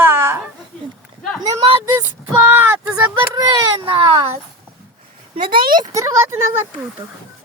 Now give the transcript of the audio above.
Нема де спати, забери нас. Не дають стрибати на батутах.